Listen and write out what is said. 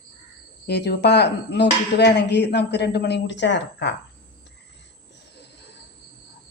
എരിവ് നോക്കിയിട്ട് വേണമെങ്കിൽ നമുക്ക് 2 മണിയും കൂടി ചേർക്കാം.